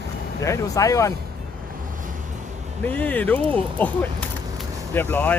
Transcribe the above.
เดี๋ยวให้ดูไซส์ก่อน นี่ดู โอ้ย เรียบร้อย